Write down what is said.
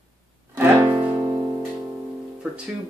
F for 2